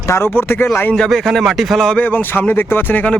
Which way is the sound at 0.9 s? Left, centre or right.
Centre.